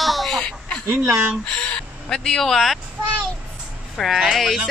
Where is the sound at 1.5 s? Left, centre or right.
Left.